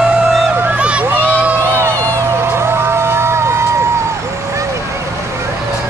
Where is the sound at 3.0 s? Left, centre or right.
Right.